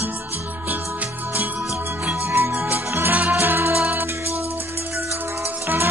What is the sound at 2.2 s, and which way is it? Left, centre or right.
Music, right.